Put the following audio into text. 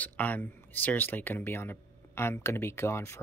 I'm seriously gonna be I'm gonna be gone for.